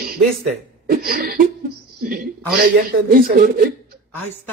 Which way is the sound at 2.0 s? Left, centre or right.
Right.